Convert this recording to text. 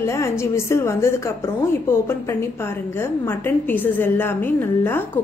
5 whistle வந்ததுக்கப்புறம் இப்போ open பண்ணி பாருங்கள். மட்டன் பீசஸ் எல்லாமே நல்லா குக்.